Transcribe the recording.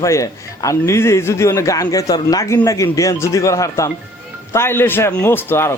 পাইয়ে। আর নিজেই যদি অনেক গান গাইতো আর নাগিন নাগিন ড্যান্স যদি করা হারতাম, তাইলে সে মস্ত আরো।